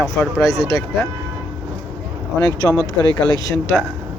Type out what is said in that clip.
Offer price এটা একটা অনেক চমৎকার এই কালেকশনটা।